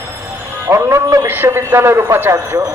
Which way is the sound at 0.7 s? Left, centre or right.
Right.